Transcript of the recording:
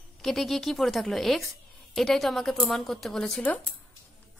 কেটে গিয়ে কি পড়ে থাকলো? এক্স। এটাই তো আমাকে প্রমাণ করতে বলেছিল।